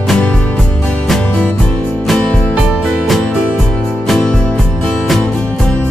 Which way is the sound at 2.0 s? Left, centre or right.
Centre.